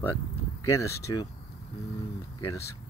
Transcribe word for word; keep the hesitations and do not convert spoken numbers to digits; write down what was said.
But Guinness too. Mm, Guinness.